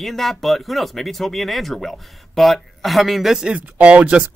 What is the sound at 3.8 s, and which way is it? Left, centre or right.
Speech, centre.